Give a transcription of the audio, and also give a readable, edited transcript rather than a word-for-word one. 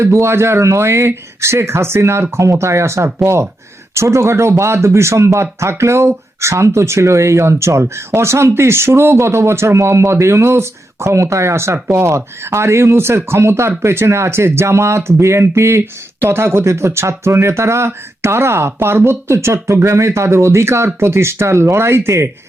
2009-এ শেখ হাসিনার ক্ষমতায় আসার পর। ছোটখাটো বাদ বিসম্বাদ থাকলেও শান্ত ছিল এই অঞ্চল। অশান্তির শুরু গত বছর মোহাম্মদ ইউনূস ক্ষমতায় আসার পর। আর ইউনূসের ক্ষমতার পেছনে আছে জামাত, বিএনপি, তথাকথিত ছাত্র নেতারা। তারা পার্বত্য চট্টগ্রামে তাদের অধিকার প্রতিষ্ঠার লড়াইতে